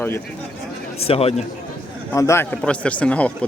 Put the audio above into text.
Сьогодні. А дайте простір синагог.